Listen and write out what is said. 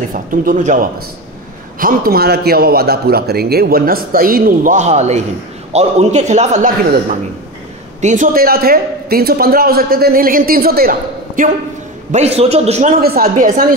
तुम दोनों जाओ वापस, हम तुम्हारा किया हुआ वादा पूरा करेंगे। व नस्तईनुल्लाह अलैहिम, और उनके खिलाफ अल्लाह की मदद मांगेंगे। 313 थे, 315 हो सकते थे, नहीं, लेकिन 313 क्यों भाई? सोचो, दुश्मनों के साथ भी ऐसा नहीं।